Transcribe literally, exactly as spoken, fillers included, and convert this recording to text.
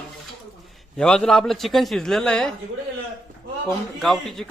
या बाजूला आपलं चिकन शिजलेलं आहे, कोंब गावठी चिकन.